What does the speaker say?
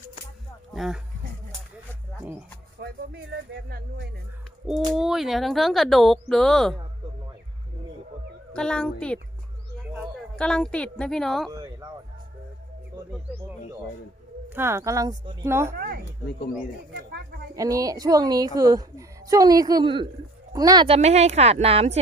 นะ นี่ อุ้ยเนี่ยทั้งกระโดกเด้อ กำลังติด กำลังติดนะพี่น้อง ค่ะกำลังเนาะ นี่ก็มีเนี่ย อันนี้ช่วงนี้คือ น่าจะไม่ให้ขาดน้ำใช่